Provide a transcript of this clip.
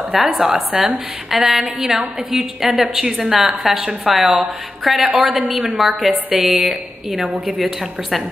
That is awesome. And then, you know, if you end up choosing that Fashionphile credit or the Neiman Marcus, they, you know, will give you a 10%